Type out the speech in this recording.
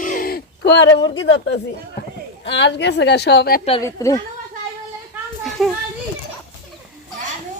খোয়ারে মুরগি ধরতেছি, আজ গেছে গা সব একটার ভিতরে।